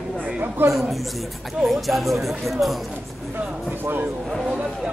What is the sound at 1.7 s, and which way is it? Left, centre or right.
Speech, centre.